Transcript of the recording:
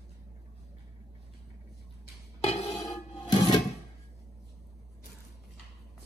(no speech)